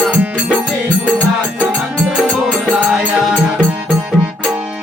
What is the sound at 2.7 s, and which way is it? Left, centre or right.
Music, centre.